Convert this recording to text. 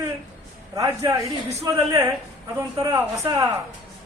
ರಾಜ್ಯ, ಇಡೀ ವಿಶ್ವದಲ್ಲೇ ಅದೊಂಥರ ಹೊಸ.